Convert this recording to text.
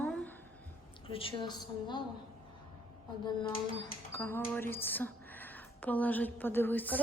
Включила Самвела Адамяна, как говорится, положить, подивитися.